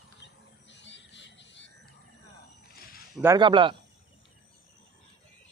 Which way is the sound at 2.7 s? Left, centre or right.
Left.